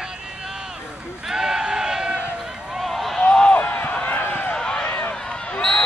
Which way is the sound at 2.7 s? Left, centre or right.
Centre.